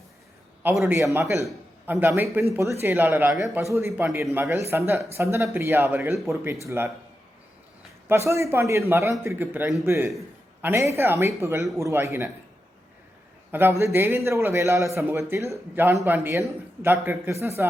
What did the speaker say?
அவருடைய மகள், அந்த அமைப்பின் பொதுச் செயலாளராக பசுபதி பாண்டியன் மகள் சந்தனப்பிரியா அவர்கள் பொறுப்பேற்றுள்ளார். பசுபதி பாண்டியன் மரணத்திற்கு பின்பு அநேக அமைப்புகள் உருவாகின. அதாவது தேவேந்திரகுல வேளாளர் சமூகத்தில் ஜான் பாண்டியன், டாக்டர்.